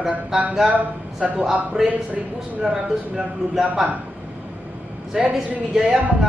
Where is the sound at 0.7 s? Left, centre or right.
Right.